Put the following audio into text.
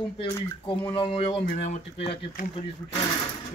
Pumpe ili komunalno, ili mi nemamo takve jake pumpe, ni slučajno.